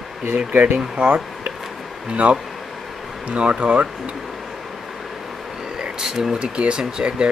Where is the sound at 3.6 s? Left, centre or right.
Right.